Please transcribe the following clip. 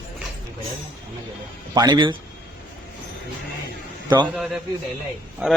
પાણી પીવું તો? અરે.